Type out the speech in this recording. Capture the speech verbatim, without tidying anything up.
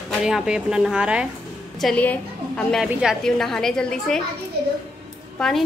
और यहाँ पे अपना नहा रहा है। चलिए अब मैं भी जाती हूँ नहाने जल्दी से। पानी।